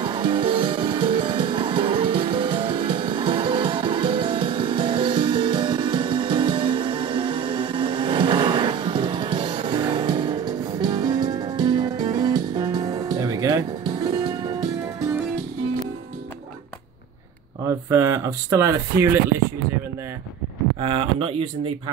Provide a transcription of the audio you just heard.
There we go. I've still had a few little issues here and there. I'm not using the power.